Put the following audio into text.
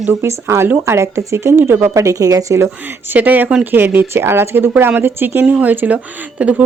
দু পিস আলু আর একটা চিকেন দুটো পাপা রেখে গেছিলো, সেটাই এখন খেয়ে নিচ্ছি। আর আজকে দুপুরে আমাদের চিকেনই হয়েছিল, তো দুপুর।